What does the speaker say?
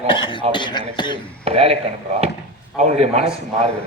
அப்படின்னு நினைச்சு வேலைக்கு அனுப்புறா. அவனுடைய மனசு மாறுகிறது.